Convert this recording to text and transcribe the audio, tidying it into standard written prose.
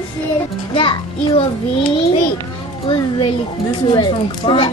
That you were reading was really This one's from.